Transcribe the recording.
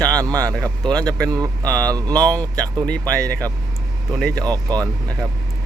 จ้านมากนะครับ ตัวนั้นจะเป็น รองจากตัวนี้ไปนะครับ ตัวนี้จะออกก่อนนะครับ